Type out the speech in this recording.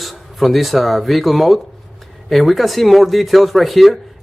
From this vehicle mode, and we can see more details right here.